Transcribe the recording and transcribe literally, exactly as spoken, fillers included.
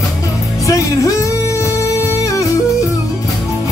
Singing who?